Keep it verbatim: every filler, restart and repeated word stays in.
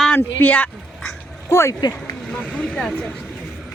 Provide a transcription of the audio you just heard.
পিয়া কই পিয়া? দুইটা আছে।